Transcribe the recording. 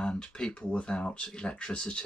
And people without electricity.